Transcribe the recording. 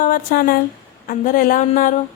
Our channel. అందరు ఎలా ఉన్నారు?